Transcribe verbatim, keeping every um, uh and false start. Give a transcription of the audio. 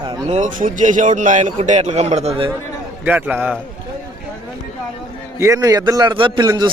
నువ్వు పూజ చేసేవాడు నా అనుకుంటే ఎట్లా కనపడుతుంది గట్లా? ఏ నువ్వు ఎద్దులు ఆడుతా పిల్లని చూస్తా.